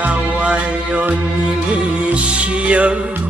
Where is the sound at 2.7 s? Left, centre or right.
Right.